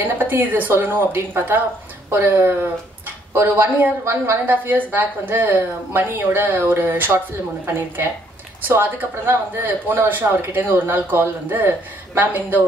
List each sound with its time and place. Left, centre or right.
0.0 s speech: right
4.0 s speech: right
4.5 s speech: right